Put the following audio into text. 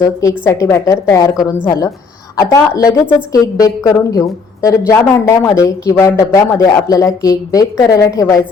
केकसाठी batter तयार करून झालं. आता लगेचच केक बेक करून घेऊ. तर ज्या भांड्यामध्ये किंवा डब्यामध्ये आपल्याला केक बेक करायला ठेवायचा.